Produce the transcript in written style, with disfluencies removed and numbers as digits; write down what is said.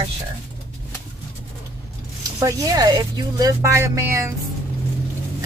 Pressure. But yeah, if you live by a man's